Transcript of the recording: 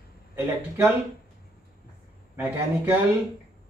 Electrical, mechanical,